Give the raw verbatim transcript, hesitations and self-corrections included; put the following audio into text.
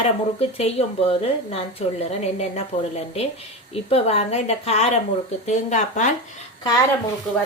கார முறுக்கு செய்யும்போது நான் சொல்லுறேன் என்னென்ன பொருள்ண்டு. இப்போ வாங்க, இந்த கார முறுக்கு, தேங்காய் பால் கார முறுக்கு.